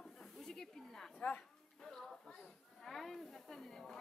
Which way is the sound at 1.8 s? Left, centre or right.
Centre.